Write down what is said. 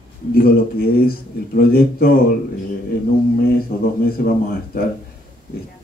Digo, lo que es el proyecto, en un mes o 2 meses vamos a estar.